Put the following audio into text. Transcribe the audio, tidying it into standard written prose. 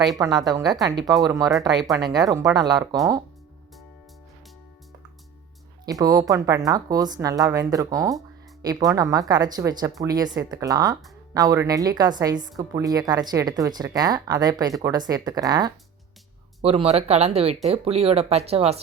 Try பண்ணாதவங்க கண்டிப்பாக ஒரு முறை ட்ரை பண்ணுங்கள், ரொம்ப நல்லாயிருக்கும். இப்போ ஓப்பன் பண்ணால் கோஸ் நல்லா வெந்திருக்கும். இப்போது நம்ம கரைச்சி வச்ச புளியை சேர்த்துக்கலாம். நான் ஒரு நெல்லிக்காய் சைஸ்க்கு புளியை கரைச்சி எடுத்து வச்சுருக்கேன். அதை இப்போ இது கூட சேர்த்துக்கிறேன். ஒரு முறை கலந்து விட்டு புளியோட பச்சை வாசனை.